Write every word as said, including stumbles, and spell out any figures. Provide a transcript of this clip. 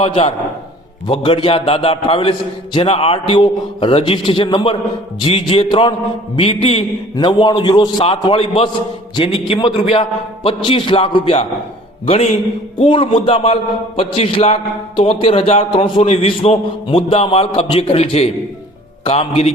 હજાર. વગડિયા દાદા ટ્રાવેલ્સ, જેના R T O registration number G J ત્રણ બીટી નવ્વાણું જીરો સાત વાળી બસ, જેની કિંમત રૂપિયા પચીસ લાખ રૂપિયા ગણી કુલ મુદ્દામાલ પચીસ લાખ તોતેર હજાર ત્રણસો ને વીસનો મુદ્દામાલ કબજે કરેલ છે. કામગીરી.